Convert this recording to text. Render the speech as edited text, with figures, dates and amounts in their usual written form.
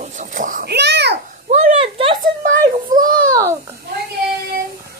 No! Morgan, this is my vlog! Morgan!